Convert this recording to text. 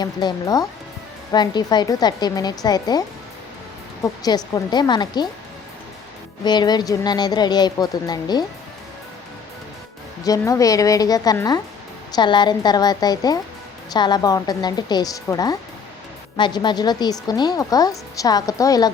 ఫ్లేమ్లో 25 to 30 minutes అయితే cook చేసుకుంటే మనకి వేడివేడి జున్ను అనేది రెడీ అయిపోతుందండి. జున్ను వేడివేడిగా కన్నా చల్లారిన తర్వాత అయితే చాలా బాగుంటుందండి టేస్ట్ కూడా. మధ్య మధ్యలో తీసుకుని ఒక చాకుతో ఇలా.